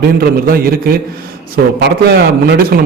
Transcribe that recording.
அப்படின்ற மாதிரி தான் இருக்குது. ஸோ படத்தில் முன்னாடி சொன்ன.